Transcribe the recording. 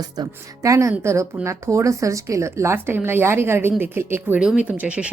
असतं. त्यानंतर पुन्हा थोडं सर्च केलं. लास्ट टाईमला या रिगार्डिंग देखील एक व्हिडिओ मी तुमच्याशी.